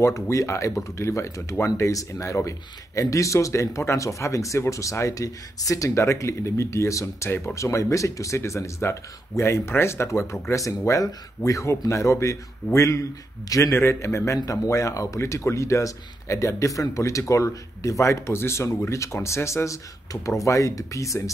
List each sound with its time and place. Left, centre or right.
0.0 s speech: left
14.4 s speech: left
14.7 s speech: left